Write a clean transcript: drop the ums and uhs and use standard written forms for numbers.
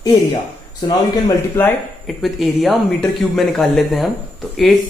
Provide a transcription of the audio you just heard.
Area. So now you can multiply it with area, meter cube में निकाल लेते हैं हम, तो 8।